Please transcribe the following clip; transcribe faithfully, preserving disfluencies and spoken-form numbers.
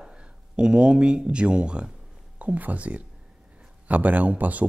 Um homem de honra. Como fazer? Abraão passou